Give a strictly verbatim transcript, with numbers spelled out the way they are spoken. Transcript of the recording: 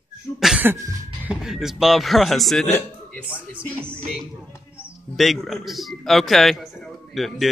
It's Bob Ross, isn't it? It's, it's Big Ross. Big Ross. Okay. Do, do.